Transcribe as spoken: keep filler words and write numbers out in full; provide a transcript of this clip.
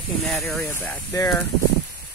In that area back there.